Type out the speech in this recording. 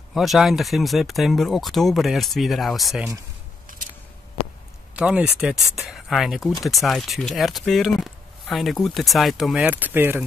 wahrscheinlich im September, Oktober erst wieder aussehen. Dann ist jetzt eine gute Zeit für Erdbeeren, eine gute Zeit, um Erdbeeren